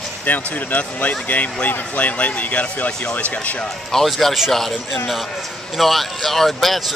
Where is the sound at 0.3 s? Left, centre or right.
Left.